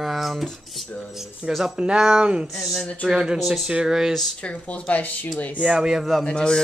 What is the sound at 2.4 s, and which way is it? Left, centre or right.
Speech, centre.